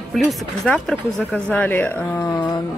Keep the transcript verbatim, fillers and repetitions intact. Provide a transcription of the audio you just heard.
Плюс к завтраку заказали э,